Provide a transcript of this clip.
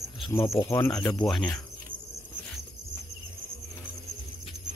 Semua pohon ada buahnya.